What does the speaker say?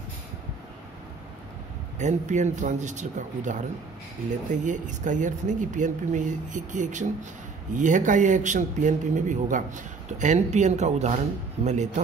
NPN transistor का उदाहरण लेते हैं। ये इसका ये अर्थ नहीं कि पीएनपी में एक ही एक्शन, यह का ये एक्शन पीएनपी में भी होगा। तो एनपीएन का उदाहरण मैं लेता हूँ।